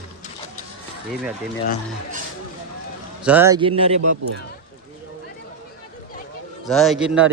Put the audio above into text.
ધીમે ધીમે. જય ગિરનારી બાપુ, જય ગિરનારી.